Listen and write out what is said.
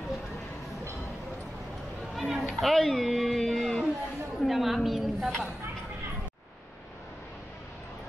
Hai. Dah mami tu sabar.